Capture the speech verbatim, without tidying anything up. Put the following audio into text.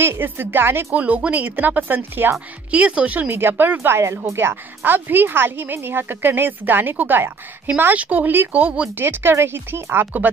इस गाने को लोगों ने इतना पसंद किया कि ये सोशल मीडिया पर वायरल हो गया। अब भी हाल ही में नेहा कक्कड़ ने इस गाने को गाया। हिमांश कोहली को वो डेट कर रही थी। आपको।